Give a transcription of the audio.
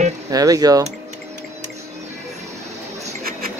There we go.